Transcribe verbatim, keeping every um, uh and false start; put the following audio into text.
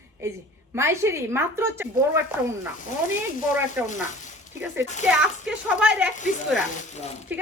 এই যে মাইশেরি মাত্র বড় একটা ওড়না, অনেক বড় একটা ওড়না, ঠিক আছে? আজকে আজকে সবাই এক পিস করে, ঠিক।